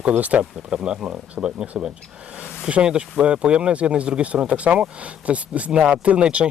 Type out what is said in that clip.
Dostępny, prawda? No, niech sobie będzie. Kieszenie dość pojemne, z jednej, z drugiej strony tak samo. To jest na tylnej części.